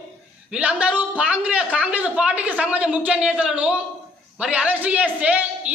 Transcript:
వీళ్ళందరూ కాంగ్రెస్ పార్టీకి సంబంధించిన ముఖ్య నేతలను మరి అరెస్ట్ చేస్తే.